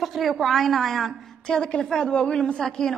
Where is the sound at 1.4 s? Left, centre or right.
Centre.